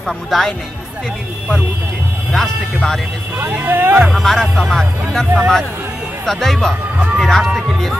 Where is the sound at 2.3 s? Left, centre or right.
Centre.